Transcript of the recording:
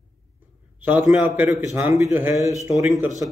साथ में आप कह रहे हो किसान भी जो है स्टोरिंग कर सकते।